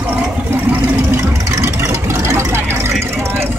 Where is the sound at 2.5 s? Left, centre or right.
Right.